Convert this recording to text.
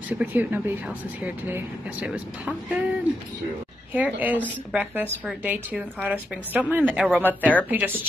Super cute. Nobody else is here today. Yesterday was poppin'. Here is breakfast for day 2 in Colorado Springs. Don't mind the aromatherapy just